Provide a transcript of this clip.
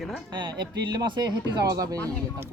হ্যাঁ, এপ্রিল মাসে হেঁটে যাওয়া যাবে।